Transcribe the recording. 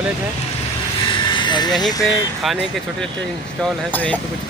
College है और यहीं पे खाने के छोटे छोटे इंस्टॉल हैं, तो यहीं पे कुछ।